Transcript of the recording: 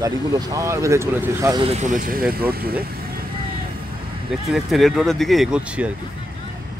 গাড়িগুলো সার বেঁধে চলেছে, সার বেঁধে চলেছে রেড রোড জুড়ে। দেখতে দেখতে রেড রোডের দিকে এগোচ্ছি আর কি।